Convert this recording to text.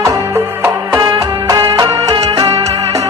(no speech)